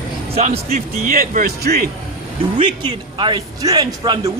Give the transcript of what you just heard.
Psalms 58 verse 3. The wicked are estranged from the